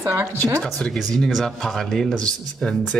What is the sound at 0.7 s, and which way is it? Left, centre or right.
Speech, centre.